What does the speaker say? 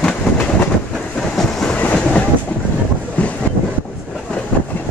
(no speech)